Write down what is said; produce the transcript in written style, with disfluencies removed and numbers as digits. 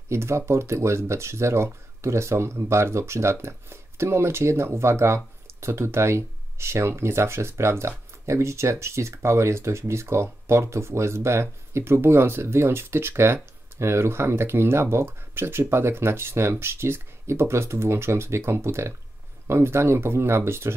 i dwa porty USB 3.0, które są bardzo przydatne. W tym momencie jedna uwaga, co tutaj się nie zawsze sprawdza. Jak widzicie, przycisk Power jest dość blisko portów USB i próbując wyjąć wtyczkę ruchami takimi na bok, przez przypadek nacisnąłem przycisk i po prostu wyłączyłem sobie komputer. Moim zdaniem powinna być troszeczkę